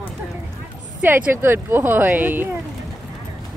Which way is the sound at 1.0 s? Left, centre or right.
Right.